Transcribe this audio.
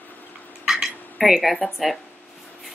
All right, you guys, that's it.